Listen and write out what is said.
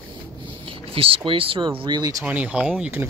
If you squeeze through a really tiny hole, you can